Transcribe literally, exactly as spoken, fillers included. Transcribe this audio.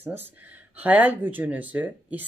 Hayal gücünüzü,